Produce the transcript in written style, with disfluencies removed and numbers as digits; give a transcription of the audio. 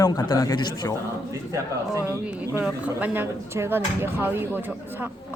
간단하게 해주십시오. 여기 이걸 만약 제가 낸 게 가위고.